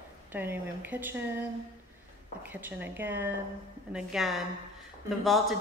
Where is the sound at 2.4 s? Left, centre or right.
Centre.